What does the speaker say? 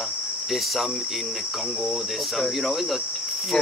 There's some in Congo, there's some, you know, in the